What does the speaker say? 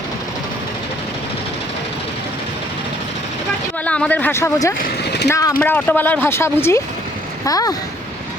অটোওয়ালা আমাদের ভাষা বোঝে না, আমরা অটোওয়ালার ভাষা বুঝি। হ্যাঁ।